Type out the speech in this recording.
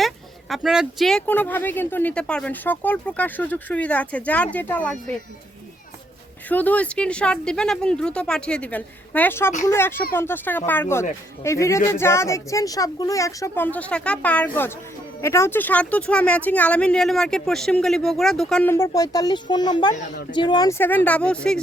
আপনারা যে কোনোভাবে কিন্তু নিতে পারবেন, সকল প্রকার সুযোগ সুবিধা আছে। যার যেটা লাগবে শুধু স্ক্রিনশট দিবেন এবং দ্রুত পাঠিয়ে দিবেন। ভাইয়া, সবগুলো 150 টাকা পার গজ। এই ভিডিওতে যা দেখছেন সবগুলো 150 টাকা পার গজ। এটা হচ্ছে সার্থ ছোঁয়া ম্যাচিং, আলামিন রেলওয়ে মার্কেট, পশ্চিমগলি, বগুড়া, দোকান নম্বর 45, ফোন নম্বর 01766।